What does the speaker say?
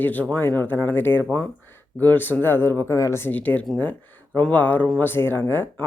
இருப்பான், இன்னொருத்தன் நடந்துகிட்டே இருப்பான். கேர்ள்ஸ் வந்து அது ஒரு பக்கம் வேலை செஞ்சுட்டே இருக்குங்க. ரொம்ப ஆர்வமாக செய்கிறாங்க.